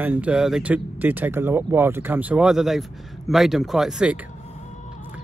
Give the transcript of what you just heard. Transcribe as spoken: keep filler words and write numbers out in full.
And uh, they took, did take a while to come. So either they've made them quite thick.